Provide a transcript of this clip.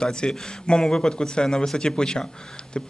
В моєму випадку це на висоті плеча. Типу,